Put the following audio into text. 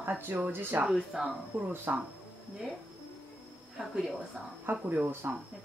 八王子社。古さん。古さん。で白陵さん。白陵さん。